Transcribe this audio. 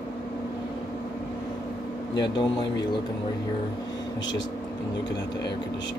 Yeah, don't mind me looking right here. It's just I'm looking at the air conditioner.